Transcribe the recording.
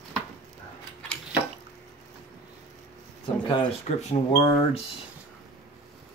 Some kind of description of words.